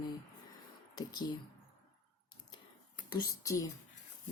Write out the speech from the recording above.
Такі пусті.